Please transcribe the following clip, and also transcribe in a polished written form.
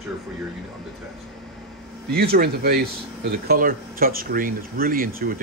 For your unit under test. The user interface has a color touchscreen that's really intuitive.